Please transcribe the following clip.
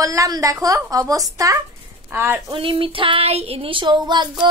বললাম দেখো অবস্থা। আর উনি মিঠাই, ইনি সৌভাগ্য।